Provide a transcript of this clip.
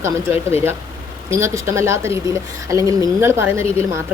കമൻറ്റുമായിട്ട് വരിക. നിങ്ങൾക്ക് ഇഷ്ടമല്ലാത്ത രീതിയിൽ അല്ലെങ്കിൽ നിങ്ങൾ പറയുന്ന രീതിയിൽ മാത്രം.